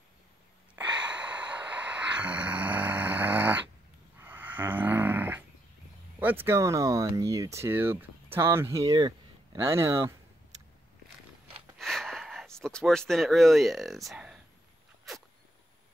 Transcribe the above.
What's going on, YouTube? Tom here, and I know this looks worse than it really is.